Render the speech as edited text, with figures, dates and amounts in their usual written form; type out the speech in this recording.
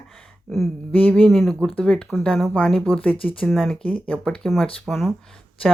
BB నిన్ను గుర్తుపెట్టుకుంటాను, పానీపూరి తెచ్చిచ్చిన దానికి ఎప్పటికీ మర్చిపోను.